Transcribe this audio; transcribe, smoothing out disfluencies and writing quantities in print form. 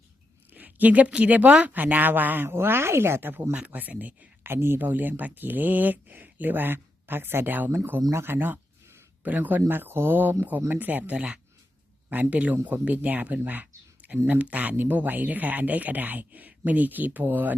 กินกับขี้ได้บ่ พะนาว่า ว้าย แล้วแต่ผู้มักว่าซั่นเด้ อันนี้เว้าเรื่องผักขี้เหล็ก หรือว่าผักสะเดามันขมเนาะค่ะเนาะ ผู้ลางคนมักขม ขมมันแซ่บตั๊วล่ะ หวานเป็นลมขมเป็นยาเพิ่นว่า อันน้ำตาลนี่บ่ไหวเด้อค่ะ อันใดก็ได้ มื้อนี้ขี้โพ